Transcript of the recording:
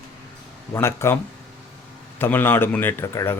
வணக்கம். தமிழ்நாடு முன்னேற்றக் கழகம்.